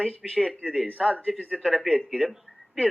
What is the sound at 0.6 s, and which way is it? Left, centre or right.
Speech, right.